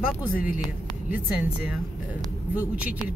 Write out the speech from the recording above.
Собаку завели, лицензия. Вы учитель.